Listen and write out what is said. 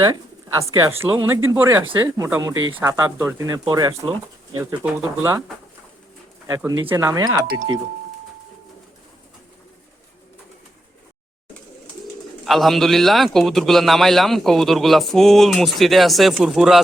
আজকে আসলো, অনেকদিন পরে আসছে, মোটামুটি 7-8-10 দিনের পরে আসলো। এই হচ্ছে কবুতরগুলা, এখন নিচে নামে আপডেট দিব। আলহামদুলিল্লাহ কবুতরগুলা নামাইলাম, কবুতরগুলা ফুল মুস্তিতে আছে, ফুরফুরা।